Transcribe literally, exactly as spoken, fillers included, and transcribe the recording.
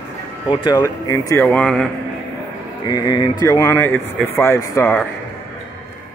Hotel in Tijuana. In Tijuana, it's a five star.